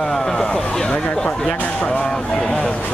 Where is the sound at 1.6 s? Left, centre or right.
Left.